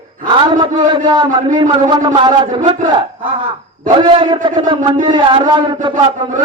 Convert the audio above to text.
ಹಾಲು ಮತ್ತು ಮನ್ವಿ ಮಧುಗೊಂಡ ಮಹಾರಾಜ ಬಿಟ್ರ ಭವ್ಯ ಆಗಿರ್ತಕ್ಕಂಥ ಮಂದಿರ ಯಾರ್ದಾಗಿರ್ತಪ್ಪ ಅಂತಂದ್ರ.